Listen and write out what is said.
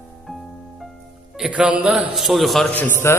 Ekranda sol yuxarı küncdə.